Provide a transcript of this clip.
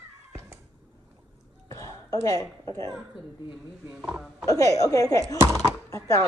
Okay. You could have did me being Okay. I found.